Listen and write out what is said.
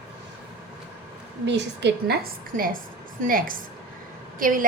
બિસ્કિટના snacks. કેવી?